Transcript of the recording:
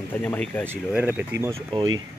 Montaña Mágica de Siloé, repetimos hoy.